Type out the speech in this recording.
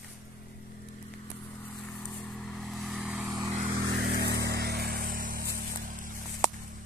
(no speech)